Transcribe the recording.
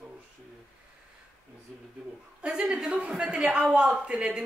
Sau și în zilele de lucru? În zilele de lucru fetele au altele din